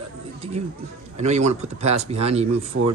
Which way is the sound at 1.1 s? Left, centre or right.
Right.